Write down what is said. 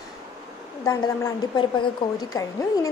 ഇതാണ്ട് നമ്മൾ അണ്ടിപ്പരിപ്പൊക്കെ കോരി കഴിഞ്ഞു. ഇനി